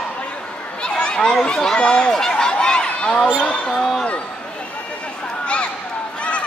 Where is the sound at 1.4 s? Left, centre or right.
Centre.